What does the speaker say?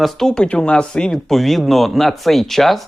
Наступить у нас, і відповідно на цей час.